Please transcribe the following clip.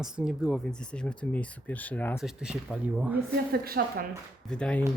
Nas tu nie było, więc jesteśmy w tym miejscu pierwszy raz. Coś tu się paliło. Jest Jacek Szatan. Wydaje mi